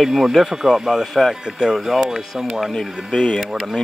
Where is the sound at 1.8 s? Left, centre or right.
Centre.